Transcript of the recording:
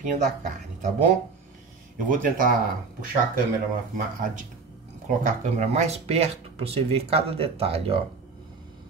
Da carne, tá bom? Eu vou tentar puxar a câmera, colocar a câmera mais perto para você ver cada detalhe, ó.